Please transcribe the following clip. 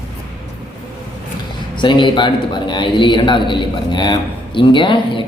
சரிங்களா? இப்போ அடுத்து பாருங்கள், இதுலேயே இரண்டாவது கேள்வி பாருங்கள். இங்கே.